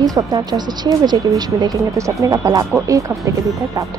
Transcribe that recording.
स्वप्न आप 4 से 6 बजे के बीच में देखेंगे तो सपने का फल आपको एक हफ्ते के भीतर प्राप्त।